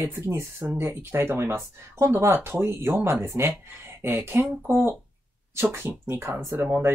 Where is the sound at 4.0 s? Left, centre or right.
Right.